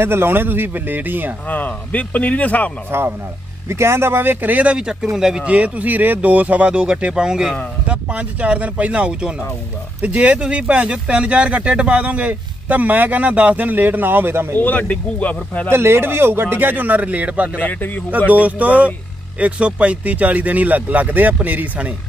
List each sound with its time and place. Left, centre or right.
0.0 s speech: right
1.5 s speech: left
2.9 s a man's voice: right
4.7 s speech: centre
5.5 s speech: right
7.8 s speech: right
14.6 s speech: left
15.7 s speech: right
17.6 s speech: left
18.3 s speech: right